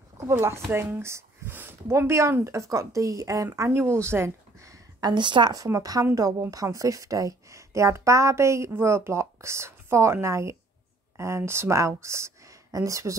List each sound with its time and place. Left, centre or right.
0.3 s a woman's voice: right
5.1 s a woman's voice: right
5.7 s a woman's voice: right